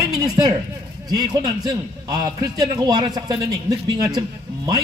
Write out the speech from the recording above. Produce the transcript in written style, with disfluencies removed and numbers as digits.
Minister, jekon an·ching Christian-rangko warachakjana neng·nikbengachim, mai.